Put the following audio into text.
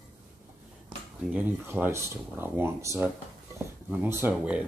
I'm getting close to what I want. So I'm also aware